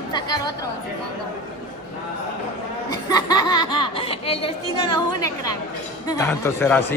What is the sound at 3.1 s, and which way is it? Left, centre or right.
Speech, centre.